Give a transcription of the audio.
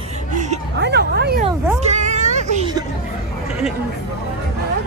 I know I am, bro. Scared.